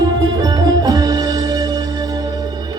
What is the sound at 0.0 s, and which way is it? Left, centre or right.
Music, centre.